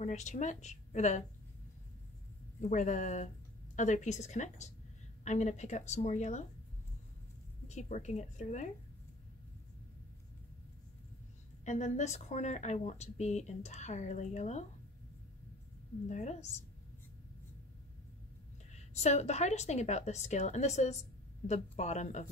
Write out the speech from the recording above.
Corners too much, or where the other pieces connect. I'm going to pick up some more yellow, keep working it through there. And then this corner I want to be entirely yellow. And there it is. So the hardest thing about this skill, and this is the bottom of